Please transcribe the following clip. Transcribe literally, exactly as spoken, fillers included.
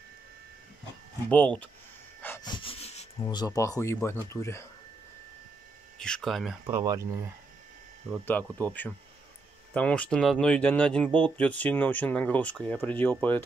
Болт. О, запаху ебать в натуре. Кишками проваренными. Вот так вот, в общем. Потому что на, одной, на один болт идет сильно очень нагрузка. Я приделал поэтому.